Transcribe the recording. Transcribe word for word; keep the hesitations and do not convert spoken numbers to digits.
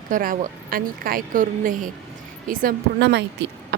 करावं आणि काय करू नये ही संपूर्ण माहिती.